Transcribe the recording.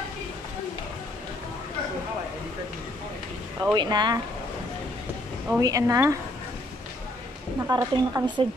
Pauwi na. Uwi na. Nakarating na kami sa